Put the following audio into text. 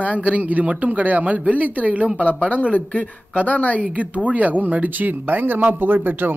Anchoring இது மட்டும் கிடையாமல் வெள்ளித்திரையிலும் பல படங்களுக்கு கதாநாயகிக்கு தோழியாகவும் நடிச்சு பயங்கரமாக புகழ் பெற்றவங்க.